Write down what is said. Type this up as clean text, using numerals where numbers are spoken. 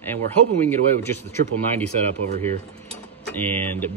And we're hoping we can get away with just the triple 90 setup over here and